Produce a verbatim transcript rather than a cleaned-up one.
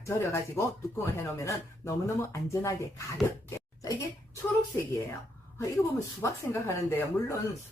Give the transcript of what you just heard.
절여가지고 뚜껑을 해놓으면은 너무너무 안전하게 가볍게. 자, 이게 초록색이에요. 아, 이거 보면 수박 생각하는데요. 물론.